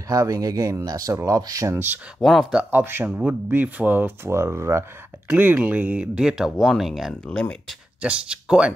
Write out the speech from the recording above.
Having again several options. One of the option would be for clearly data warning and limit. Just go and